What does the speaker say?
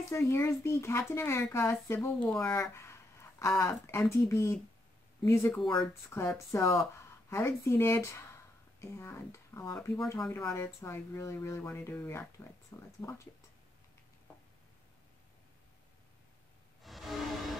So here's the Captain America Civil War MTV Music Awards clip. So I haven't seen it, and a lot of people are talking about it, so I really, really wanted to react to it. So let's watch it.